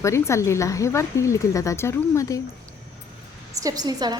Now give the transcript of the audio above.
परीन चाललेला आहे वरती निखिल दादाच्या रूममध्ये. स्टेप्सनी चढा.